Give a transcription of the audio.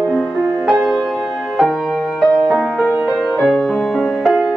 (no speech)